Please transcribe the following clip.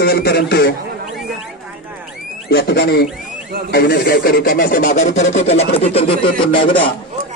परंतु या ठिकाणी अविनाश गायकर रिकाम्या माघारी परत, त्याला प्रत्युत्तर देतो पुन्हा एकदा.